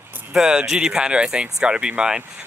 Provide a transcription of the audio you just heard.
The GD Panda, I think, has got to be mine.